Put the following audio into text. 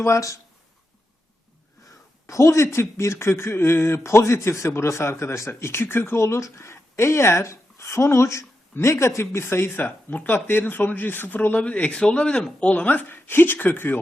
Var. Pozitif bir kökü, pozitifse burası arkadaşlar iki kökü olur. Eğer sonuç negatif bir sayıysa mutlak değerin sonucu sıfır olabilir, eksi olabilir mi? Olamaz. Hiç kökü yok.